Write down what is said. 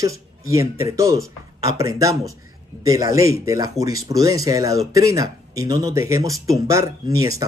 Y entre todos aprendamos de la ley, de la jurisprudencia, de la doctrina, y no nos dejemos tumbar ni estafar.